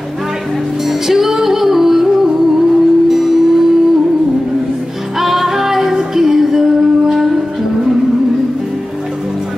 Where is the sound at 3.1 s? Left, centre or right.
Centre.